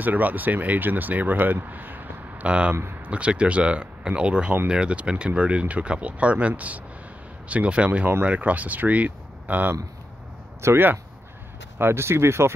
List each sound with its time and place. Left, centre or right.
0.0 s speech: right
10.6 s speech: right